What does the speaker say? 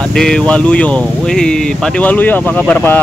Dewaluyo. Wih, Pak Dewaluyo, apa kabar Pak?